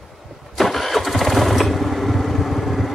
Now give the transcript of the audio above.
(no speech)